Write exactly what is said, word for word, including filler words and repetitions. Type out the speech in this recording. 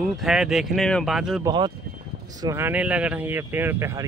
धूप है, देखने में बादल बहुत सुहाने लग रही है, पेड़ पे हरी।